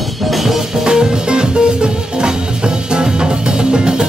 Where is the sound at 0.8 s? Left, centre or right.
Right.